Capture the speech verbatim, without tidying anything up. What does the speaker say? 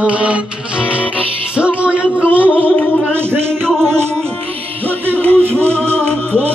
Samo jednom nedelju da te gužva.